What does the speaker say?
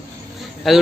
అది.